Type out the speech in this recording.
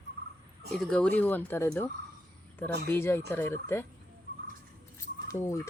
ಇದು ಗೌರಿ ಹೂ ಅಂತಾರೆ. ಇದು ಈ ಥರ ಬೀಜ ಈ ಥರ ಇರುತ್ತೆ, ಹೂವು. ಈ.